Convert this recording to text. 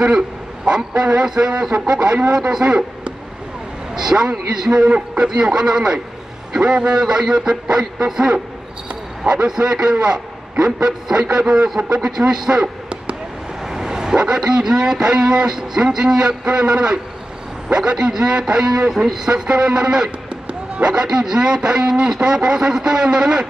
る安保法制を即刻廃法とせよ。治安維持法の復活にほかならない。共謀罪を撤廃とせよ。安倍政権は原発再稼働を即刻中止せよ。若き自衛隊員を戦地にやってはならない。若き自衛隊員を戦死させてはならない。若き自衛隊員に人を殺させてはならない。